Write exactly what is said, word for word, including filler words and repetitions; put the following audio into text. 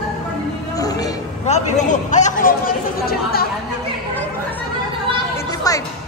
Grabe ko. Ay, ako ako sa eighty. eighty-five.